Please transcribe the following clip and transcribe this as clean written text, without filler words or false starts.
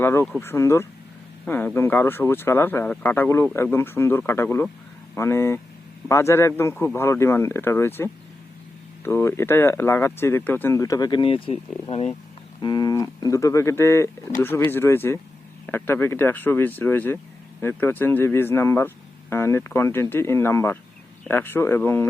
কালারও খুব সুন্দর, হ্যাঁ, একদম গাঢ় সবুজ কালার। আর কাটাগুলো একদম সুন্দর কাটাগুলো, মানে বাজারে একদম খুব ভালো ডিমান্ড এটা রয়েছে। তো এটাই লাগাচ্ছি, দেখতে পাচ্ছেন দুটো প্যাকেট নিয়েছি এখানে। দুটো প্যাকেটে 200 বীজ রয়েছে, একটা প্যাকেটে 100 বীজ রয়েছে। দেখতে পাচ্ছেন যে বীজ number, net quantity in number 100 এবং।